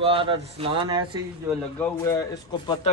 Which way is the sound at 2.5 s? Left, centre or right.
Centre.